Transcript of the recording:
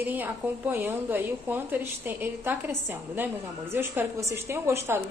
Irem acompanhando aí o quanto ele tá crescendo, né, meus amores? Eu espero que vocês tenham gostado.